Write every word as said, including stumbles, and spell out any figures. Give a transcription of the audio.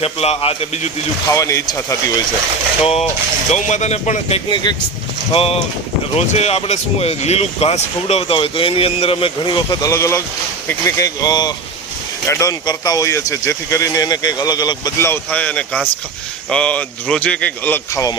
થેપલા, આ તે બીજું ત્રીજું ખાવાની ઈચ્છા થતી હોય છે. તો ગૌ માતાને પણ કંઈક ને કંઈક અ, રોજે આપણે શું હોય, લીલું ઘાસ ખવડાવતા હોય તો એની અંદર અમે ઘણી વખત અલગ અલગ કંઈક ને કંઈક એડ ઓન કરતા હોઈએ છીએ, જેથી કરીને એને કંઈક અલગ અલગ બદલાવ થાય અને ઘાસ ખા- અ, રોજે કંઈક અલગ ખાવા મળે.